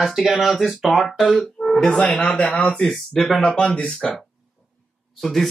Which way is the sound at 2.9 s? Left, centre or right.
Centre.